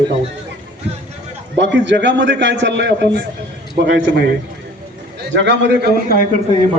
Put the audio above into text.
आहोत. बाकी जगामध्ये काय चाललंय आपण बघायचं नाही. जगामध्ये कोण काय करतंय हे.